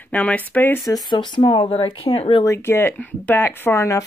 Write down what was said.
Now my space is so small that I can't really get back far enough.